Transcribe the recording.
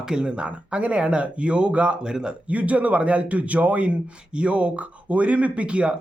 വാക്കിൽ നിന്നാണ്. അങ്ങനെയാണ് യോഗ വരുന്നത്. യുജ് എന്ന് പറഞ്ഞാൽ to join, yoke, ഒരുമിപ്പിക്കുക.